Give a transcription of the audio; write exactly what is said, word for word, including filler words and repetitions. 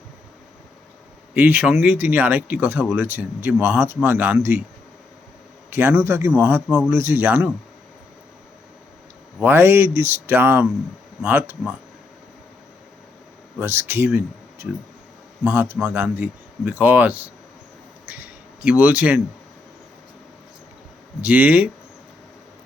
এই সঙ্গেই তিনি আরেকটি কথা বলেছেন যে মহাত্মা গান্ধী কেন তাকে মহাত্মা বলেছে জানো? Why this term Mahatma was given to Mahatma Gandhi? Because কি বলছেন যে।